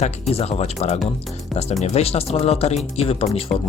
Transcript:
Tak i zachować paragon. Następnie wejść na stronę loterii i wypełnić formularz.